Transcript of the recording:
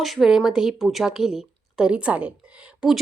वेळेमध्ये ही पूजा केली तरी चालेल. पूजा.